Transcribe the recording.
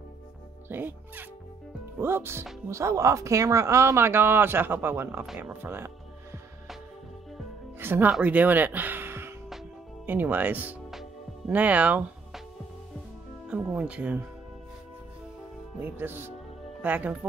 See? Whoops. Was I off camera? Oh my gosh. I hope I wasn't off camera for that. Because I'm not redoing it. Anyways, now I'm going to weave this back and forth.